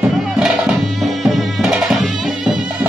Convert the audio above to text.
(no speech)